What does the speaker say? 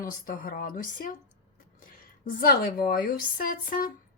90 градусів. Заливаю все це.